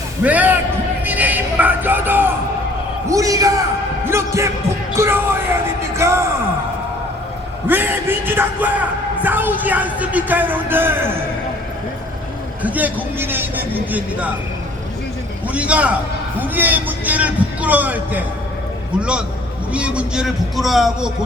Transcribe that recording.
왜 국민의힘마저도 우리가 이렇게 부끄러워해야 됩니까? 왜 민주당과 싸우지 않습니까, 여러분들? 그게 국민의힘의 문제입니다. 우리가 우리의 문제를 부끄러워할 때, 물론 우리의 문제를 부끄러워하고.